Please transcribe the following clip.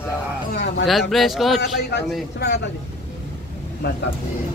God bless, Coach. Semangat lagi, Coach. Semangat lagi. Mantap.